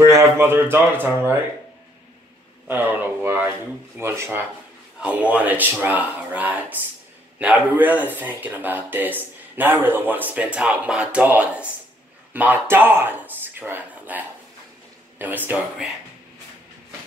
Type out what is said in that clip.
We're gonna have mother and daughter time, right? I don't know why you wanna try. I wanna try, alright? Now I've been really thinking about this. Now I really wanna spend time with my daughters. My daughters, crying out loud. Now let's start crap.